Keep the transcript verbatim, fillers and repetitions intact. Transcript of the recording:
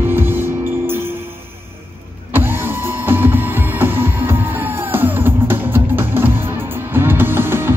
(no speech)